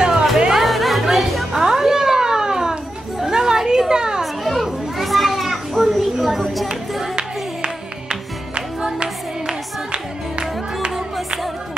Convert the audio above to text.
A ver. ¡Hola! ¡Una varita! Para un Escucharte respirar es lo más hermoso que a mí me pudo pasar.